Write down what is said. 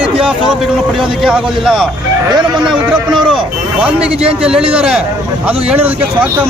ರೀತಿಯ ಸೌಲಭ್ಯಗಳನ್ನು ಪಡೆಯೋದಕ್ಕೆ ಆಗೋದಿಲ್ಲ. ಏನು ಮೊನ್ನೆ ಉಗ್ರಪ್ಪನವರು ವಾಲ್ಮೀಕಿ ಜಯಂತಿಯಲ್ಲಿ ಹೇಳಿದ್ದಾರೆ, ಅದು ಹೇಳಿರೋದಕ್ಕೆ ಸ್ವಾಗತ.